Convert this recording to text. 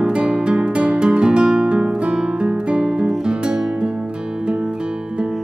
(no speech)